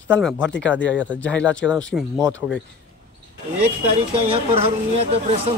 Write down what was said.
अस्पताल में भर्ती करा दिया गया था, जहां इलाज के दौरान उसकी मौत हो गई। 1 तारीख का यहाँ पर हर्निया का ऑपरेशन।